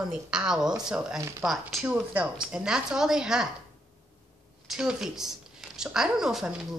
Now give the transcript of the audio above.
And the owl, so I bought two of those, and that's all they had. Two of these. So I don't know if I'm